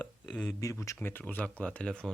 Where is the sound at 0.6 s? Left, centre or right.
Left.